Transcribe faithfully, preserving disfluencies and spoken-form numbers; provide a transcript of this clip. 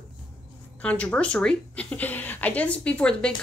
Controversy. I did this before the big